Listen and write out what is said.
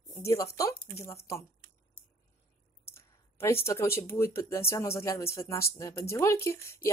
Дело в том, правительство, короче, будет все равно заглядывать в наши бандерольки и